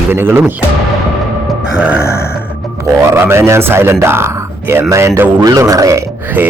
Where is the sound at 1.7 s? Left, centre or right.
Centre.